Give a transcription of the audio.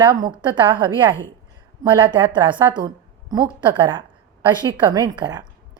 मुक्तता हवी आहे, मला त्या त्रासातून मुक्त करा अशी कमेंट करा.